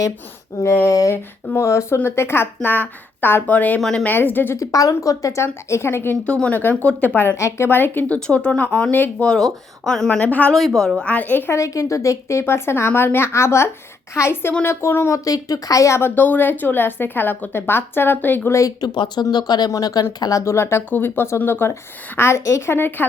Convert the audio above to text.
সুন্নতে খাতনা, তারপরে মানে ম্যারেজ ডে যদি পালন করতে চান, এখানে কিন্তু মনে করেন করতে পারেন। একেবারে কিন্তু ছোট না, অনেক বড়, মানে ভালোই বড়। আর এখানে কিন্তু দেখতেই পাচ্ছেন আমার মেয়ে আবার খাইছে মনে হয় কোনো মতো একটু খাইয়ে আবার দৌড়ায় চলে আসছে খেলা করতে। বাচ্চারা তো এগুলো একটু পছন্দ করে, মনে করেন খেলাধুলাটা খুবই পছন্দ করে। আর এখানের খেলা।